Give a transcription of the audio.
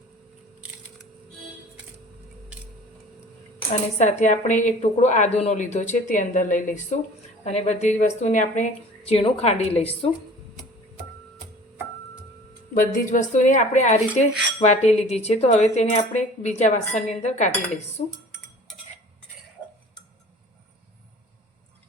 અને સાથે આપણે એક ટુકડો આદુનો લીધો છે, તે અંદર લઈ લઈશું અને બધી જ વસ્તુને આપણે ઝીણું ખાંડી લઈશું. બધી જ વસ્તુને આપણે આ રીતે વાટી લીધી છે, તો હવે તેને આપણે બીજા વાસણની અંદર કાઢી લઈશું.